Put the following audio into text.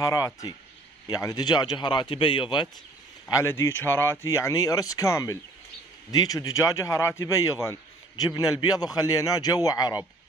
هراتي، يعني دجاجة هراتي بيضت على ديك هراتي، يعني رس كامل، ديك ودجاجة هراتي بيضا. جبنا البيض وخليناه جو عرب.